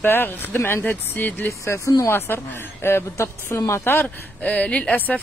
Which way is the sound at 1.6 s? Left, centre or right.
Left.